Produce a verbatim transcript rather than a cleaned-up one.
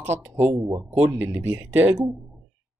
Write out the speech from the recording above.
فقط هو كل اللي بيحتاجه.